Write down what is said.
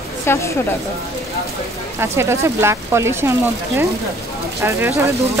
400 টাকা। আচ্ছা, এটা হচ্ছে ব্ল্যাক পলিশের মধ্যে, আর এটার সাথে দুলটা।